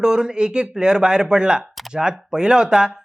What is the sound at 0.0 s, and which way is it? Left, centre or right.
Speech, centre.